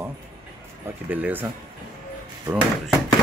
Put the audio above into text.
Ó que beleza. Pronto, gente.